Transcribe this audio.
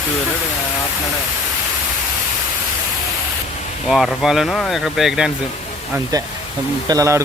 సూర్యుడు వస్తున్నాడు. వాటర్ ఫాల్ను ఇక్కడ బ్రేక్ డ్యాన్స్ అంతే, పిల్లలు.